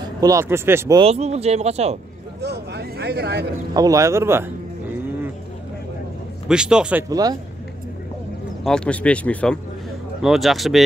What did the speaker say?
Бул 65. Боозбу бул же эми качабы? Айгыр, айгыр. А, бул айгырбы? Бышты окшойт бул, а? 65 000 сом. Мынау жакшы.